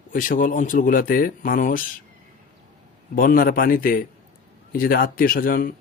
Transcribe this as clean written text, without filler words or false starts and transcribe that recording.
ওই সকল অঞ্চলগুলোতে মানুষ বন্যার পানিতে নিজেদের আত্মীয় স্বজন।